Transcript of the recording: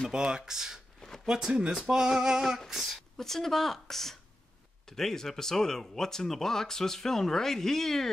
The box. What's in this box? What's in the box? Today's episode of What's in the Box was filmed right here.